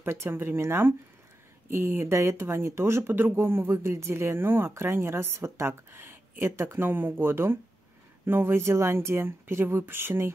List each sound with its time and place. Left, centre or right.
0.0 s speech: right
1.7 s speech: right
3.1 s speech: right